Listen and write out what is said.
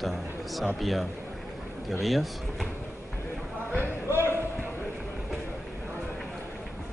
Sabir Geriev.